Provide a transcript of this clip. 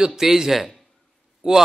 जो तेज है वो।